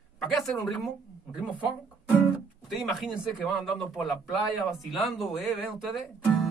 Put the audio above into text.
¿Para qué hacer un ritmo? Un ritmo funk. Ustedes imagínense que van andando por la playa, vacilando, ¿ven ustedes?